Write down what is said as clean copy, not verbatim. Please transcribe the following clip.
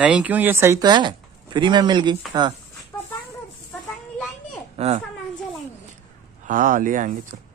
नहीं क्यों, ये सही तो है, फ्री में मिल गई। हाँ पतंग लाएंगे, हाँ। इसका मांझा लाएंगे। हाँ ले आएंगे, चल।